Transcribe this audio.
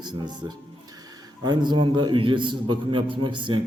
Aynı zamanda ücretsiz bakım yaptırmak isteyen